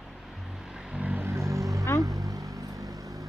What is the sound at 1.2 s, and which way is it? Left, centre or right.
Vehicle, right.